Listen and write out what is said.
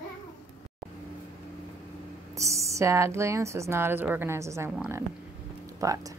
Sadly, this is not as organized as I wanted, but